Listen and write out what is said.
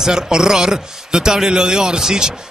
Hacer horror. Notable lo de Orsic.